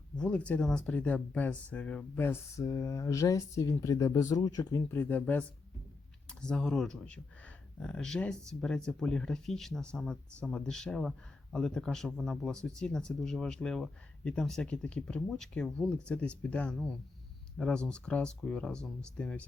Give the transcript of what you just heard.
Вулик цей до нас прийде без жесті, він прийде без ручок, він прийде без загороджувачів. Жесть береться поліграфічна, сама дешева, але така, щоб вона була суцільна, це дуже важливо. І там всякі такі примочки, вулик це десь піде, ну, разом з краскою, разом з тими.